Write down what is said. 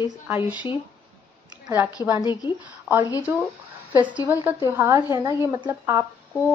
आयुषी राखी बांधेगी। और ये जो फेस्टिवल का त्यौहार है ना, ये मतलब आपको।